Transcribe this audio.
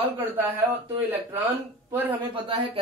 करता है तो इलेक्ट्रॉन पर हमें पता है।